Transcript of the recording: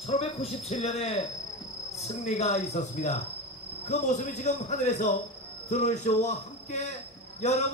1597년에 승리가 있었습니다. 그 모습이 지금 하늘에서 드론쇼와 함께 여러분.